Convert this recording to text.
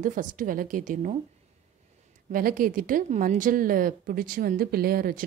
First விளக்கேற்றிடணும். விளக்கேற்றிட்டு மஞ்சளில் பிடிச்சி வந்து பிள்ளையார் வச்சு.